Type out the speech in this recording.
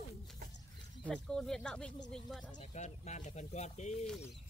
តែកូនវាដកវិចមុខវិចមាត់ តែគាត់បានតែប៉ុនគាត់ទេ។